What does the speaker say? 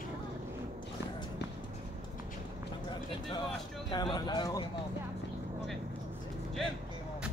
We can do Australian doubles. Camera now. Okay. Jim.